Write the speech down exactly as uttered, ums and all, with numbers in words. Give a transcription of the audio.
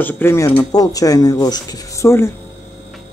Примерно пол чайной ложки соли.